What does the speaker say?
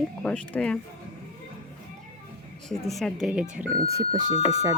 Коштує 69 гривень. Ці по 60.